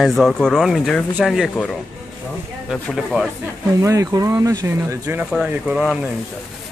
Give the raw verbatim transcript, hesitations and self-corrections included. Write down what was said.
هزار کرون اینجا می‌فروشن یک کرون به پول فارسی. عمرن یک کرون هم نشه اینا. جون خودم یک کرون هم نمی‌شه.